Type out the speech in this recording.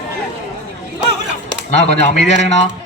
நான் கொஞ்சம் அமைதியா இருங்கண்ணா.